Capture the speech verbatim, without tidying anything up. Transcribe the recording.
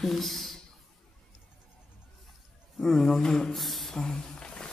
Peace. Mm, don't.